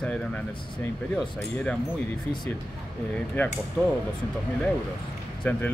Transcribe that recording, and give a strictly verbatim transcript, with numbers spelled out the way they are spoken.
Era una necesidad imperiosa y era muy difícil, eh, era, costó doscientos mil euros. O sea, entre